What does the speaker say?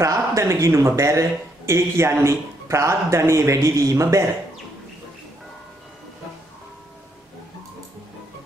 ප්‍රාග්ධන ගිණුම බැර, ඒ කියන්නේ ප්‍රාග්ධනයේ වැඩිවීම බැර.